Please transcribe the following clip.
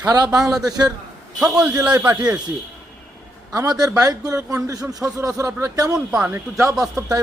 সারা বাংলাদেশের সকল জেলায় পাঠিয়েছি। আমাদের বাইকগুলোর কন্ডিশন সচরাচর আপনারা কেমন পান, একটু যা বাস্তব তাই।